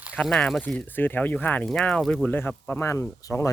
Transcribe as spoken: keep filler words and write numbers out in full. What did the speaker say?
คันนามันสิซื้อแถวยูคานี่ยาวไปพุ่นเลยครับประมาณสองร้อย